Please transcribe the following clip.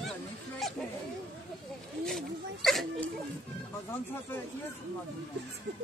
Nicht wegnehmen. Aber sonst hat er hier immer genommen.